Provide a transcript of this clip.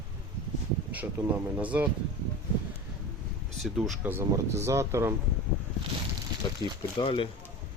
Шатунами назад. Сідушка з амортизатором. Такі педалі.